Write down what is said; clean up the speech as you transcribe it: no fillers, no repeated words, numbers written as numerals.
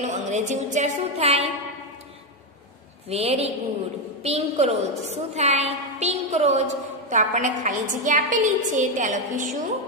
અંગ્રેજી ઉચ્ચાર શું થાય? Very good, pink rose. શું થાય? Pink rose. તો આપણને ખાલી જગ્યા આપેલી છે, ત્યાં લખીશું.